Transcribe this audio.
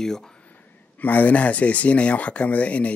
Iyo macdanahaasi ay siinayaan waxaa ka mid a inay.